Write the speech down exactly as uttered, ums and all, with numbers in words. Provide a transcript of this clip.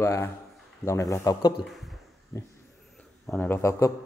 Loa dòng này loa cao cấp rồi. Loa này loa cao cấp.